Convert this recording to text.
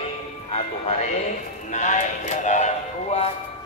Atu haree Na'i nia laran. Ruak.